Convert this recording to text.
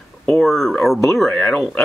Or Blu-ray. I don't